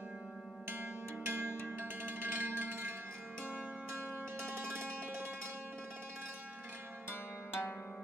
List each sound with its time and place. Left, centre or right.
0.7 s music: right
4.1 s music: right
7.1 s music: left